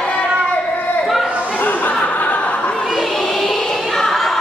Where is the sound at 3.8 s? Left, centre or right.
Centre.